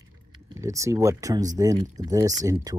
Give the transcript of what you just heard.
Let's see what turns this into